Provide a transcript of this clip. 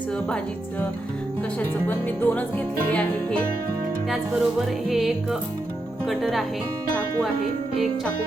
भाजीचं, कशाचं पण. मी दोनच घेतलेले आहे हे. त्याचबरोबर हे एक कटर आहे, चाकू आहे, एक चाकू.